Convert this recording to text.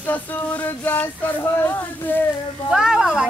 ससुर जाय सर होय। वाह वाह वाह।